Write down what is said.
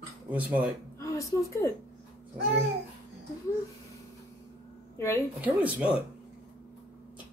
What does it smell like? Oh, it smells good. Smells good. Mm-hmm. You ready? I can't really smell it.